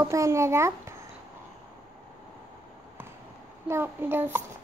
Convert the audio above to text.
Open it up. Don't.